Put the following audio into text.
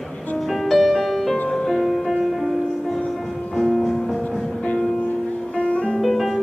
(no speech)